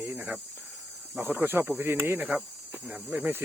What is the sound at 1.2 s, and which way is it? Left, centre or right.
Speech, right.